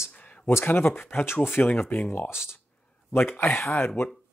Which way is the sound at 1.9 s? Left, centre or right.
Left.